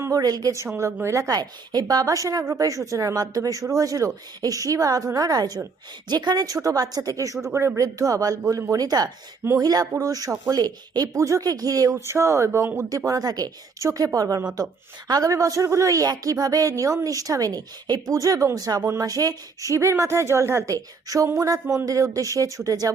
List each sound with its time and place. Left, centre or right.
0.0 s a woman's voice: right
1.0 s speech: right
1.3 s a woman's voice: right
7.4 s speech: right
7.8 s a woman's voice: right
13.1 s a woman's voice: right